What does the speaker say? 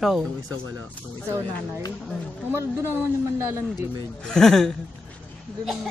Yung isa wala. Yung isa Sa nanay. Doon na naman yung manlalandi. Medyo. Doon.